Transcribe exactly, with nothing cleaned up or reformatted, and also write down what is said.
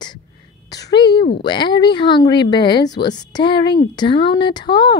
Three very hungry bears were staring down at her.